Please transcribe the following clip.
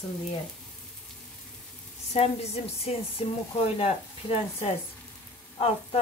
Diye. Sen bizim sinsi Muko'yla prenses. Altta.